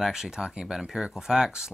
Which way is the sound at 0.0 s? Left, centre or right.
Centre.